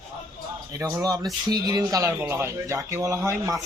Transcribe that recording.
এটা হলো আপনার sea green colour বলা হয়, যাকে বলা হয় মাছ।